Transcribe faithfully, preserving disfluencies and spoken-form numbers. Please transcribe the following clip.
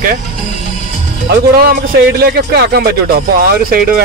Okay, അതുകൂടാതെ നമുക്ക് സൈഡിലേക്കൊക്കെ ആക്കാൻ പറ്റും കേട്ടോ. അപ്പോൾ ആ ഒരു സൈഡ്.